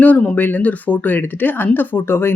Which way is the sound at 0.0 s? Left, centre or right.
Left.